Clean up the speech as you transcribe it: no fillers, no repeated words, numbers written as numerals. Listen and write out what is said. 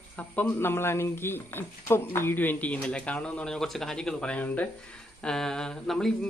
അപ്പം നമ്മളാണെങ്കിൽ ഇപ്പം വീഡിയോ എൻഡ് ചെയ്യുന്നില്ല. കാരണം എന്ന് പറഞ്ഞാൽ കുറച്ച് കാര്യങ്ങൾ പറയാനുണ്ട്. നമ്മൾ ഈ